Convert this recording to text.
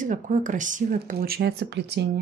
Какое красивое получается плетение.